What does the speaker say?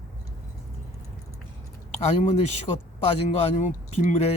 아니면 식어 빠진 거 아니면 빗물에.